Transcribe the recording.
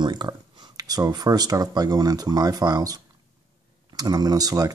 Memory card. So first, start off by going into My Files, and I'm going to select